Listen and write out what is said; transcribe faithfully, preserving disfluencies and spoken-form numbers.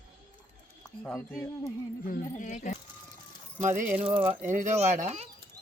మాది ఎనిమిదో ఎనిమిదో వాడ.